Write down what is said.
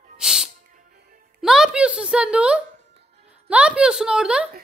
Şşt! Ne yapıyorsun sen Doğu? Ne yapıyorsun orada?